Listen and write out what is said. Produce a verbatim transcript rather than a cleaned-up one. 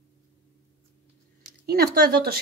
Είναι αυτό εδώ το